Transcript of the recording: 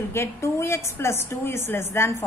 Get 2x plus 2 is less than